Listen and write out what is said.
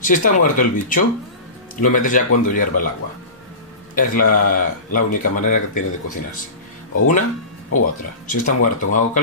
Si está muerto el bicho, lo metes ya cuando hierva el agua. Es la única manera que tiene de cocinarse. O una u otra. Si está muerto en agua.